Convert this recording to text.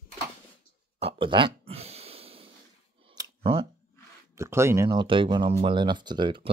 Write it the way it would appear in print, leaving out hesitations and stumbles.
Up with that. Right. The cleaning I'll do when I'm well enough to do the cleaning.